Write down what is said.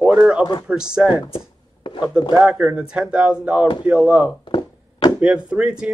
Quarter of a percent of the backer in the $10,000 PLO. We have three teams.